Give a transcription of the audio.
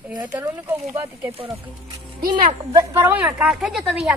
Este es el único Bugatti que hay por aquí. Dime, pero ven acá, ¿qué yo te dije?